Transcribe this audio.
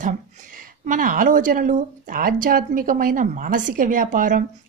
అర్థం. మన ఆలోచనలు ఆధ్యాత్మికమైన మానసిక వ్యాపారం.